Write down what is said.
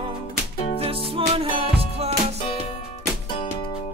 This one has closet.